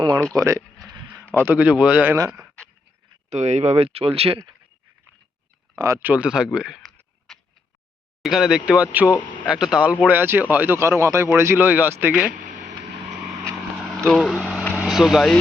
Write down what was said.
মাড়ু করে, অত কিছু বোঝা যায় না। তো এইভাবে চলছে আর চলতে থাকবে। এখানে দেখতে পাচ্ছ একটা তাল পড়ে আছে, হয়তো কারো মাথায় পড়েছিল ওই গাছ থেকে। তো সো গাইস।